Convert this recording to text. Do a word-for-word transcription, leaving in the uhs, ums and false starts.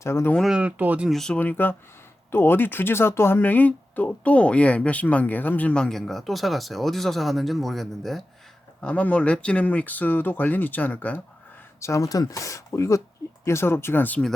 자, 근데 오늘 또 어디 뉴스 보니까 또 어디 주지사 또 한 명이 또, 또, 예, 몇십만 개, 삼십만 개인가 또 사갔어요. 어디서 사갔는지는 모르겠는데 아마 뭐 랩지노믹스도 관련이 있지 않을까요? 자, 아무튼 어, 이거 예사롭지가 않습니다.